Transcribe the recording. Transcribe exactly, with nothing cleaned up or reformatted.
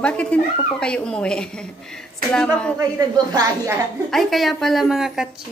Bakit hindi po po kayo umuwi? Salamat. Hindi pa po kayo nagbabayad. Ay, kaya pala mga katsi.